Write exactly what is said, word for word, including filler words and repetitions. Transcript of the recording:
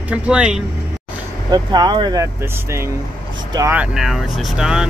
Complain. The power that this thing's got now is just